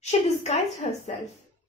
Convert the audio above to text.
She disguised herself.